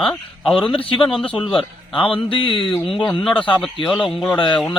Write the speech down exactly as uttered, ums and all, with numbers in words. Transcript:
அவர் வந்துட்டு சிவன் வந்து சொல்லுவார், நான் வந்து உங்க உன்னோட சாபத்தையோ இல்ல உங்களோட உன்னை.